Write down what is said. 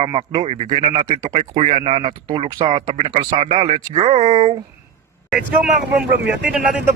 McDo. Ibigay na natin to kay kuya na natutulog sa tabi ng kalsada. Let's go! Let's go, mga kabrombrom. Yatin na natin to.